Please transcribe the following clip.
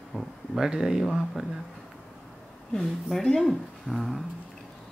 बैठ जाइए वहाँ पर जाकर। बैठ जाऊँ? हाँ।